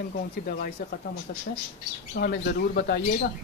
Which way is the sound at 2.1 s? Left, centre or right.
Left.